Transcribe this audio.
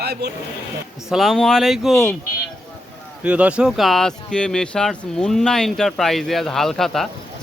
আসসালামু আলাইকুম প্রিয় দর্শক, আজকে মেসার্স মুন্না এন্টারপ্রাইজে আজ হালখাতা।